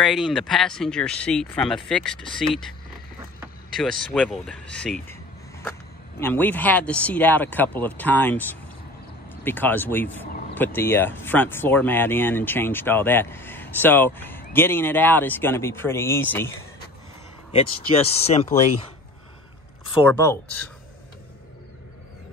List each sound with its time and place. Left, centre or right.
0.0 s speech: centre
20.1 s speech: centre